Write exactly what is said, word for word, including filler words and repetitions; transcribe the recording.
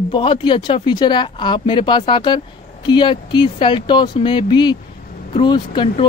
बहुत ही अच्छा फीचर है। आप मेरे पास आकर किया की सेल्टोस में भी क्रूज कंट्रोल।